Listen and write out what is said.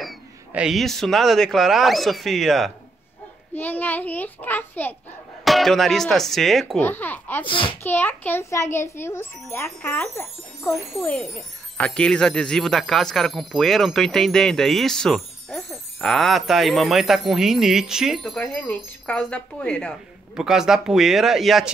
É isso? Nada a declarar, Sofia? Meu nariz tá seco. Teu nariz tá seco? Uhum. É porque aqueles adesivos da casa com poeira. Aqueles adesivos da casa ficaram com poeira? Não tô entendendo, é isso? Uhum. Ah, tá. E mamãe tá com rinite. Eu tô com a rinite por causa da poeira, ó. Por causa da poeira e a